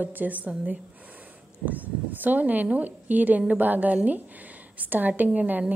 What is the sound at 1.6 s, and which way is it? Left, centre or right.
A woman's voice, right.